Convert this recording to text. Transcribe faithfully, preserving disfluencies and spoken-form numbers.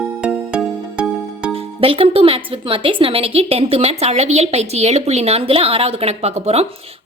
Welcome to Maths with Mathesh. நம்ம இன்னைக்கு tenth maths அளவியல் பயிற்சி ஏழு புள்ளி நான்குல ஆறாவது கணக்கு பார்க்க போகிறோம்.